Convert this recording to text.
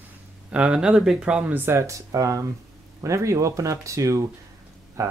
Another big problem is that whenever you open up to